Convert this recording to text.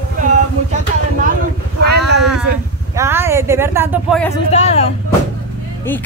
La muchacha de nano. Dice. Ah, de ver tanto pollo asustada. Y